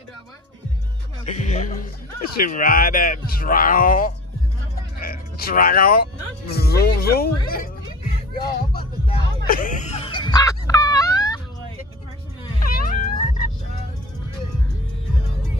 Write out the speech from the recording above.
She ride that truck. Truck. Zoom, zoom. Yo, I'm about to die. Like the person that.